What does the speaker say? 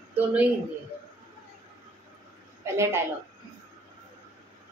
दोनों ही हिंदी है। पहले डायलॉग।